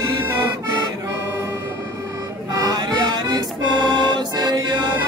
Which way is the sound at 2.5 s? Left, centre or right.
Right.